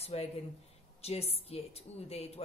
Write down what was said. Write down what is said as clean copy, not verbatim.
Volkswagen just yet. Ooh, there it was.